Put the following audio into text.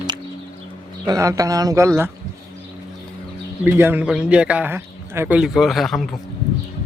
પણ આ ટાણાનું કર લા, બીજાનું પણ જે કા હે એ કોઈ કોર હે હાંભું.